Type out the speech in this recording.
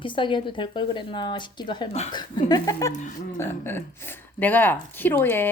비싸게 해도 될 걸 그랬나 싶기도 할 만큼. 내가 키로에.